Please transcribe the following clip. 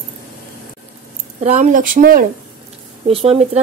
Ram Laxman Vishwamitra.